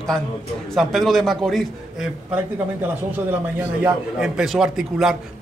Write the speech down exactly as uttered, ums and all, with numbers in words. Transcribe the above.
San Pedro de Macorís, eh, prácticamente a las once de la mañana ya empezó a articular.